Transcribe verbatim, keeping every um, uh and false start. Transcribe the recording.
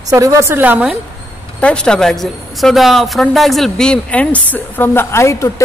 So reversed Lemoine type stub axle. So the front axle beam ends from the eye to